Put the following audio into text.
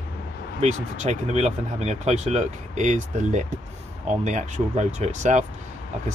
Reason for taking the wheel off and having a closer look is the lip on the actual rotor itself. I can